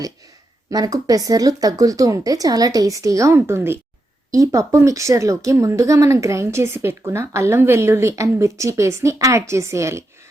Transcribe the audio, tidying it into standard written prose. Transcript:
మనకు పెసర్లు తగులుతూ ఉంటే చాలా టేస్టీగా ఉంటుంది. ఈ పప్పు మిక్చర్లోకి ముందుగా మనం గ్రైండ్ చేసి పెట్టుకున్న అల్లం వెల్లుల్లి అండ్ మిర్చి పేస్ట్ని యాడ్ చేసేయాలి.